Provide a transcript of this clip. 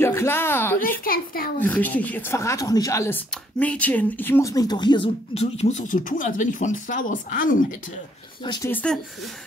Ja klar. Du bist kein Star Wars. Richtig, jetzt verrat doch nicht alles. Mädchen, ich muss mich doch hier so, ich muss doch so tun, als wenn ich von Star Wars Ahnung hätte. Verstehst du?